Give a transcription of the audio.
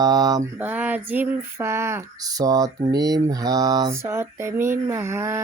বা জিম ফা। সৎ মিম হা। সত মিম হা।